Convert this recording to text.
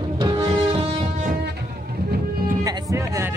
कैसे बजा?